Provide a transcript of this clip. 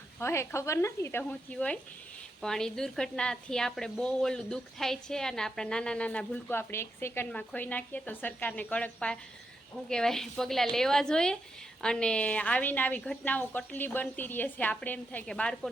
હવે ખબર નથી તો શું થયું હોય, પણ એ દુર્ઘટનાથી આપણે બહુ ઓલું દુઃખ થાય છે અને આપણા નાના નાના ભૂલકો આપણે એક સેકન્ડમાં ખોઈ નાખીએ, તો સરકારને કડક શું કહેવાય, પગલાં લેવા જોઈએ. અને આવીને આવી ઘટનાઓ કેટલી બનતી રહે છે. આપણે એમ થાય કે બાળકો.